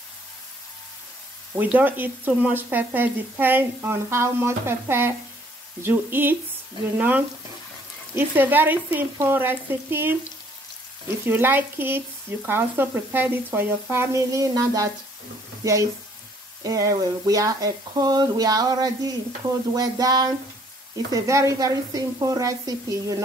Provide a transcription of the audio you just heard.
We don't eat too much pepper, depend on how much pepper you eat. It's a very simple recipe. If you like it, you can also prepare it for your family. Now that there is we are already in cold weather. It's a very, very simple recipe.